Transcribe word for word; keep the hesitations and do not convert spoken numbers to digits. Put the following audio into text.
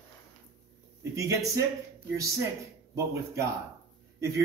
If you get sick, you're sick, but with God. If you're